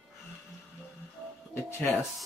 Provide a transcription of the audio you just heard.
A chest.